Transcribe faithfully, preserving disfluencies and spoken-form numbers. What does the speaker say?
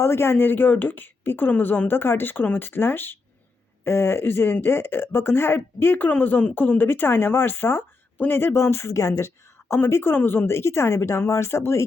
Bağlı genleri gördük. Bir kromozomda kardeş kromatitler e, üzerinde. E, bakın her bir kromozom kolunda bir tane varsa bu nedir? Bağımsız gendir. Ama bir kromozomda iki tane birden varsa bu.